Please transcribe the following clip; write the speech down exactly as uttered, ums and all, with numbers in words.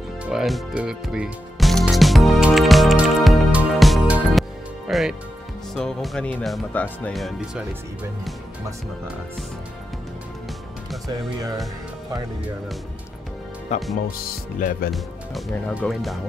One, two, three. Alright. So, kung kanina mataas na yun, this one is even mas mataas. Kasi we are, apparently we are now topmost level. We are now going down.